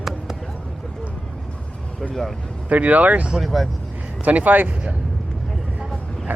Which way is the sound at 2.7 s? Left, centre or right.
Right.